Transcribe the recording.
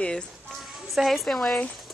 Is. Say hey, Stanway.